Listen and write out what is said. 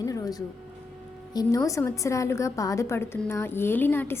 రోజు. ఎన్నో సంవత్సరాలుగా బాధపడుతున్న ఏలినాటి.